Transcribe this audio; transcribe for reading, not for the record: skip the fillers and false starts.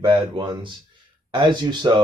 Bad ones. As you sow.